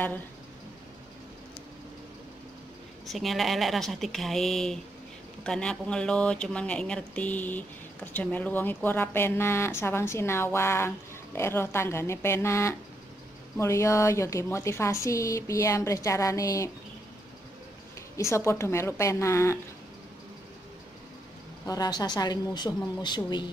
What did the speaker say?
Sing elek-elek rasah digawe. Bukannya aku ngeluh, cuman nggak ngerti. Kerja melu wong iku ora penak, sawang sinawang. Lek roh tanggane penak, mulya ya nggih motivasi piye amrih carane iso padha melu penak. Ora usah saling musuh memusuhi.